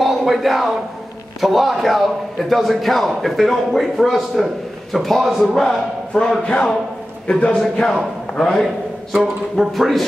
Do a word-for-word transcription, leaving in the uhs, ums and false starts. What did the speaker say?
All the way down to lockout, it doesn't count. If they don't wait for us to, to pause the rep for our count, it doesn't count, all right? So we're pretty